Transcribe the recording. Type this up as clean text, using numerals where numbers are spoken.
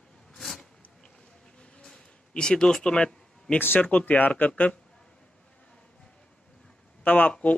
इसे दोस्तों मैं मिक्सचर को तैयार कर कर तब आपको